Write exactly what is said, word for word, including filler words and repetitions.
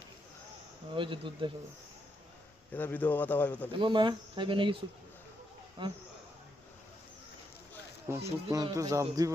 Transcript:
ওই যে দুধ দেখা যায়। এটা বিধবা ভাতা পাইবে তাহলে। মামা খাইবে না কিছু? হ্যাঁ। তো জাপ দিব।